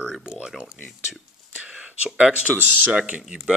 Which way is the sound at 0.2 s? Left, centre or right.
Centre.